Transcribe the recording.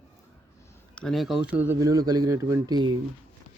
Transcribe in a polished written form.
అనేక ఔషధ విలువలు కలిగినటువంటి.